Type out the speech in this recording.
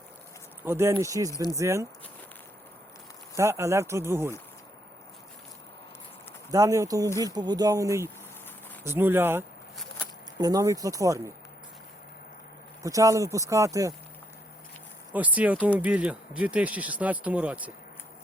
1,6 бензин та електродвигун. Даний автомобіль побудований з нуля на новій платформі. Почали випускати ось ці автомобілі у 2016 році.